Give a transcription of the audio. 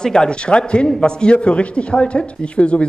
Egal, schreibt hin, was ihr für richtig haltet. Ich will sowieso.